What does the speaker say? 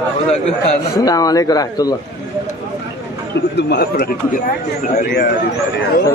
Assalamu alaikum warahmatullah.